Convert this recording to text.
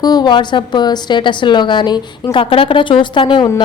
WhatsApp స్టేటస్లో కానీ ఇంకా అక్కడక్కడ చూస్తానే ఉన్నా.